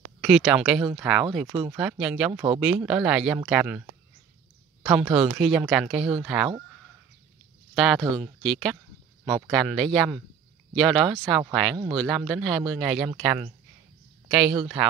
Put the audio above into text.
Khi trồng cây hương thảo thì phương pháp nhân giống phổ biến đó là giâm cành. Thông thường khi giâm cành cây hương thảo, ta thường chỉ cắt một cành để giâm. Do đó sau khoảng 15 đến 20 ngày giâm cành, cây hương thảo.